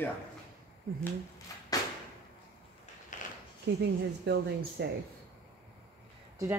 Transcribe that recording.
Yeah. Mm-hmm. Keeping his building safe. Did